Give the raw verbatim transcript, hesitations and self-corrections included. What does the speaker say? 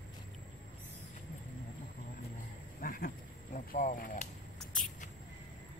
លពង។